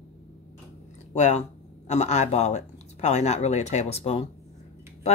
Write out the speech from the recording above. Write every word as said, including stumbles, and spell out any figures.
Well, I'm gonna eyeball it. It's probably not really a tablespoon.